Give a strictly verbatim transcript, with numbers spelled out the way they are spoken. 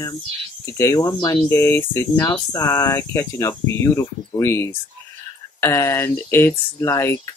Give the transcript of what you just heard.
Today on Monday, sitting outside, catching a beautiful breeze. And it's like